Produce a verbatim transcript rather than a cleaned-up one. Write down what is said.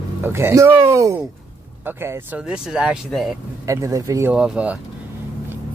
Okay. No! Okay, so this is actually the end of the video of, uh,